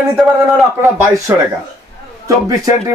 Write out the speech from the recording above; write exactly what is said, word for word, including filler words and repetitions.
নিতে পারবেন হলো আপনারা বাইশশো টাকা, চব্বিশ সেন্টিমিটার।